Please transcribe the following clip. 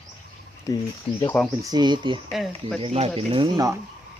ตีเจ้าของเป็นสี่ตี เออ ตีเล็กน้อยเป็นหนึ่งเนาะ